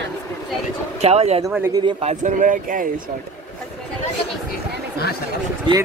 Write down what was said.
क्या हुआ जादू में, लेकिन ये 500 रुपये का क्या है ये शॉर्ट? ये।